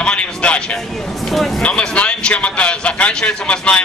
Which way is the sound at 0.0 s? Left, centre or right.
Centre.